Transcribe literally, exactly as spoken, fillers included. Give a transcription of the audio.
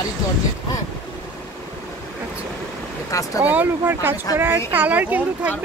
Georgette, হ্যাঁ। আচ্ছা, all over কাজ করা, আর কালার কিন্তু থাকবে।